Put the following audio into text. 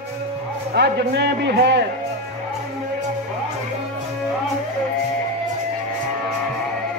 آ جنے وی ہے۔